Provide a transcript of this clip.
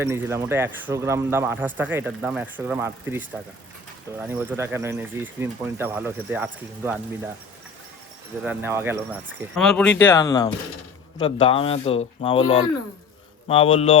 নিয়েছিলাম, ওটা 100 গ্রাম দাম 28 টাকা, এটার দাম 100 গ্রাম 38 টাকা। তো রানী বলছে ওটা কেন এনেছি, ক্রিম পনিরটা ভালো খেতে, আজকে কিন্তু আনবি না, যেটা নেওয়া গেল না আজকে। আমার পনিরটাই আনলাম, ওটার দাম এত। মা বললো অল্প, মা বললো।